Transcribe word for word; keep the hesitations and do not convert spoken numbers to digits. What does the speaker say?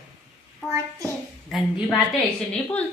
गंदी बात है, ऐसे नहीं बोलते।